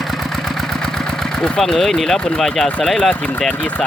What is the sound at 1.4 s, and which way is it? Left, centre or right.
Speech, centre.